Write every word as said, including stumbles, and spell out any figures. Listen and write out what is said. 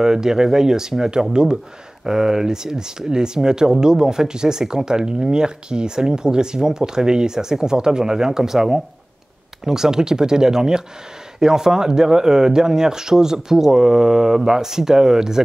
Des réveils simulateurs d'aube. Euh, les, les simulateurs d'aube, en fait, tu sais, c'est quand tu as une lumière qui s'allume progressivement pour te réveiller. C'est assez confortable, j'en avais un comme ça avant. Donc c'est un truc qui peut t'aider à dormir. Et enfin, der, euh, dernière chose pour euh, bah, si tu as euh, des